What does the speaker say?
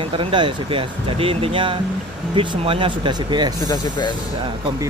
Yang terendah ya CBS. Jadi intinya Beat semuanya sudah CBS. Sudah CBS. Nah, kombi.